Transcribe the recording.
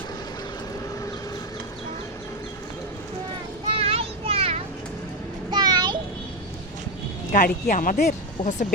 গাড়ি কি আমাদের? ও হচ্ছে।